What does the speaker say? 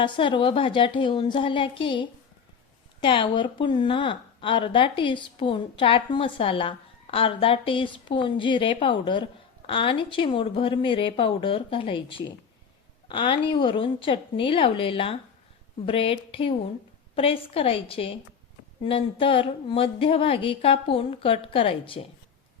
सर्व भाज्या ठेवून झाल्या की त्यावर पुन्हा अर्धा टीस्पून चाट मसाला, अर्धा टीस्पून जिरे पावडर आणि चिमूटभर मिरे पावडर घालायची आणि वरून चटणी लावलेला ब्रेड ठेवून प्रेस करायचे. नंतर मध्यभागी कापून कट करायचे.